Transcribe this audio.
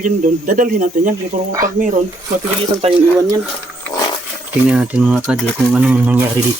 Yun doon, dadalhin natin yan. Pero kapag meron, mapilitan tayong iwan yan. Tingnan natin mga kadal kung anong nangyari dito.